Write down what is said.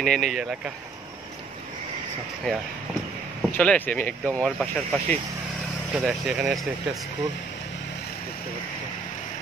এই এলাকা। চলে আসছি আমি একদম আমার বাসার পাশেই চলে আসছি। এখানে আসছে একটা স্কুল দেখতে পাচ্ছি।